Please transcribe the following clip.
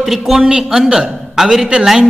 ત્રિકોણની અંદર આવી રીતે લાઈન.